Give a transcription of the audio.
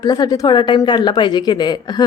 आपल्यासाठी थोडा टाइम काढला पाहिजे की नाही.